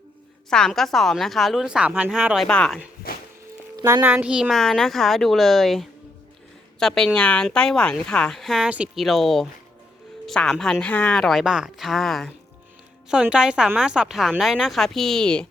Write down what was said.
3กระสอบนะคะ รุ่น 3,500 บาท นานๆทีมานะคะดูเลย จะเป็นงานไต้หวันค่ะ 50 กิโล 3,500 บาทค่ะ สนใจสามารถสอบถามได้นะคะพี่